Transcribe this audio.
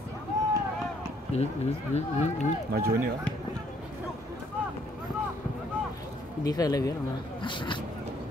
Ma joni wa. Di fɛ lɛ wi̱i̱ ma.